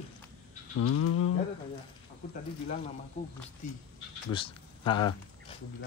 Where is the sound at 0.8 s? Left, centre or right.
Left.